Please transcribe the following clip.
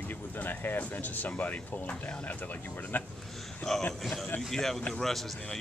Get within a half inch of somebody pulling them down out there like you were tonight. Oh, you have a good rushes, you know.